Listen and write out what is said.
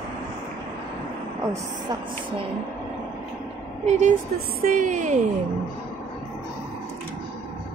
Oh, sucks, man. It is the same.